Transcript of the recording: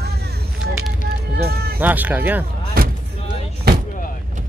Нақш каган.